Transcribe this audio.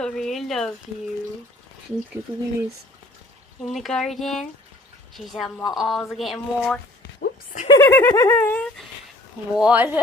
I really love you. She's good babies. In the garden. She's at my eyes are getting water. Oops. Water.